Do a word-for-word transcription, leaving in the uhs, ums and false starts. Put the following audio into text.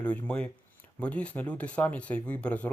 Людьми. Бо дійсно люди самі цей вибір.